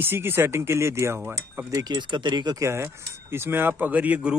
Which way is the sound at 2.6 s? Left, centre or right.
Right.